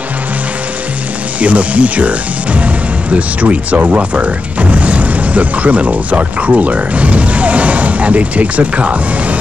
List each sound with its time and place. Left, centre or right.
1.4 s speech: right